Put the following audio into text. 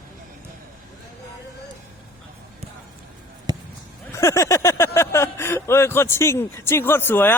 เฮ้ย โคตรชิ่ง ชิ่งโคตรสวยอะ